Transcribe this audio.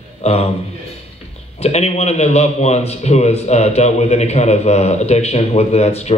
To anyone and their loved ones who has dealt with any kind of addiction, whether that's